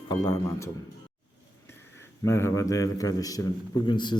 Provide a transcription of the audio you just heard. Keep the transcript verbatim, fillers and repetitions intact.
Allah'a emanet olun. Merhaba değerli kardeşlerim. Bugün siz